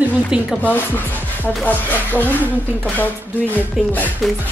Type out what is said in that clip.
Even think about it. I won't even think about doing a thing like this.